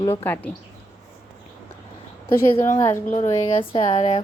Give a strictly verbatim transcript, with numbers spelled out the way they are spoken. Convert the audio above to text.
কাটি। তো সেই জন্য ঘাসগুলো রয়ে গেছে। আর।